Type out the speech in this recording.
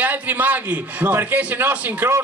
Altri maghi, no. Perché se no si incrocia.